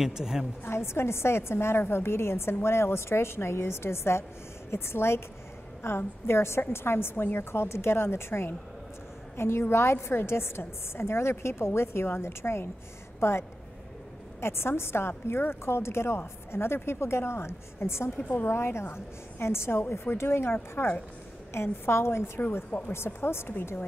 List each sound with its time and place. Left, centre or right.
0.0 s a woman's voice: centre
0.7 s a woman's voice: left
21.5 s a woman's voice: left
22.7 s speech: left
22.9 s a woman's voice: left